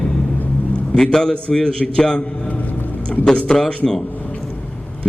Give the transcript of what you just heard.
Віддали своє життя безстрашно.